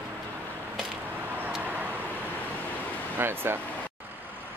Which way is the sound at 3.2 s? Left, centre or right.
Right.